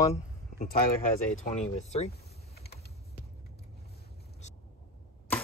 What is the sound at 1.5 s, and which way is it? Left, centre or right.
Speech, left.